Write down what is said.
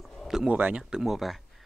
Tự mua về nhé, tự mua về.